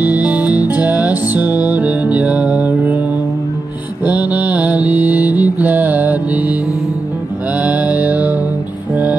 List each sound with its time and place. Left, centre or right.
0.0 s music: right
4.0 s mantra: centre
7.5 s mantra: right